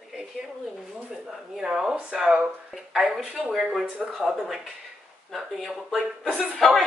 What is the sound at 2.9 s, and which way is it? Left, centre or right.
Speech, centre.